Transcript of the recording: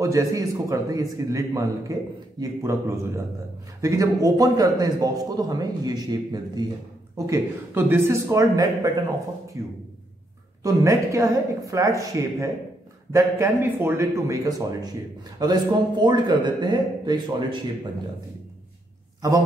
और जैसे ही इसको करते हैं इसकी लिड मान के ये पूरा क्लोज हो जाता है। लेकिन जब ओपन करते हैं इस बॉक्स को तो हमें ये शेप मिलती है। ओके, तो this is called net pattern of a cube. तो नेट क्या है? एक फ्लैट शेप है that can be folded to make a solid shape. अगर इसको हम फोल्ड कर देते हैं तो एक सॉलिड शेप बन जाती है। अब हम